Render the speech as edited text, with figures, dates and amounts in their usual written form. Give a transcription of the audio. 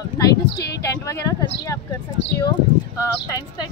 Night stay tent वगैरह करके आप कर सकते हो, टाइम स्पेंड।